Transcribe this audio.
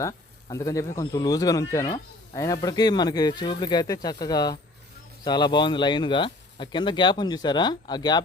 అందుకని చెప్పి కొంచెం లూజ్గా ఉంచాను. అయినప్పటికీ మనకి ట్యూబ్లకి అయితే చక్కగా చాలా బాగుంది లైన్గా. ఆ కింద గ్యాప్ ఉంది చూసారా, ఆ గ్యాప్.